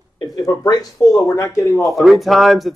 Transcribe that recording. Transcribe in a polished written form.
If a break's full, though, we're not getting off. Three times. It's